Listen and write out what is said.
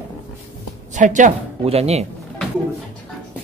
살짝, 모자님.